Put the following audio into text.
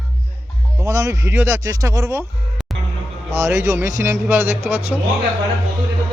তোমাদের আমি ভিডিও দেওয়ার চেষ্টা করব। আর এই যে মেশিন এমপ্লিফায়ার দেখতে পাচ্ছ।